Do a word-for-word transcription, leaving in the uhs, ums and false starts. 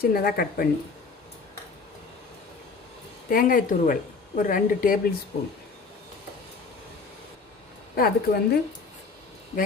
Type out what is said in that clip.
சின்னதாக கட் பண்ணி. தேங்காய் துருவல் ஒரு ரெண்டு டேபிள் ஸ்பூன். இப்போ அதுக்கு வந்து.